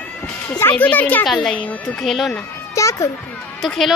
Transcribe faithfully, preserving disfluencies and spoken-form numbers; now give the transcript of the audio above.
कुछ नहीं, वीडियो निकाल रही हूँ, तू खेलो ना। क्या करूँ? तू खेलो।